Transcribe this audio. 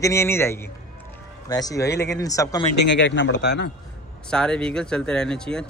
लेकिन ये नहीं जाएगी वैसी वही, लेकिन सबको मेंटेन करके रखना पड़ता है ना, सारे व्हीकल चलते रहने चाहिए।